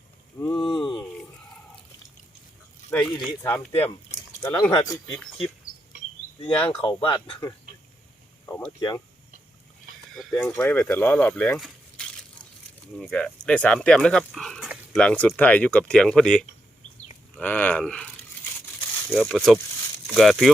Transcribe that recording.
นี่ ได้อีหลีสามแต้ม กำลังมาที่ปิดคลิป ที่ย่างเข้าบ้าน เข้ามาเถียง มาแต่งไฟไว้แต่ล้อรอบแลง นี่ก็ได้สามแต้มนะครับ หลังสุดท้ายอยู่กับเถียงพอดี เพื่อประสบ ก็ถือ